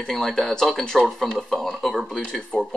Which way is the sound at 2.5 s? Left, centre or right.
Centre.